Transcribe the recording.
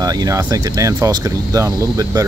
You know, I think that Danfoss could have done a little bit better.